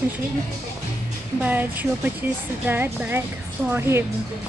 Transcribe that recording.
But she will purchase that bag for him.